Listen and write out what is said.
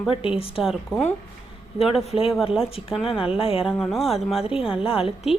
ரொம்ப டேஸ்ட்டாக இருக்கும். இதோட ஃப்ளேவர்லாம் சிக்கனில் நல்லா இறங்கணும். அது மாதிரி நல்லா அழுத்தி.